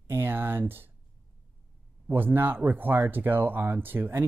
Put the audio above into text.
and was not required to go on to any